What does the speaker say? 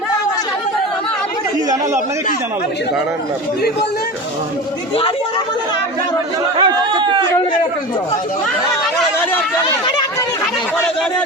কি জানালো আপনাকে, কি জানালো? দাঁড়ান না আপনি।